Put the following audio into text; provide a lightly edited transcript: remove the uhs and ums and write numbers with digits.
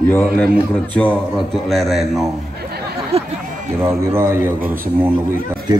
Ya lemu kerja rada lereno. Kira-kira ya kur semono kuwi.